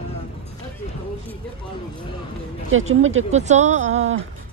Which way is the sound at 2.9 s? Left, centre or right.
Right.